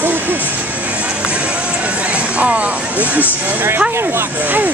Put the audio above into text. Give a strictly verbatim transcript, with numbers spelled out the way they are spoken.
Aw. Higher, higher.